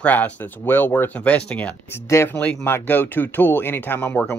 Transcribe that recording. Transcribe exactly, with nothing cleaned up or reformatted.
price that's well worth investing in. It's definitely my go-to tool anytime I'm working.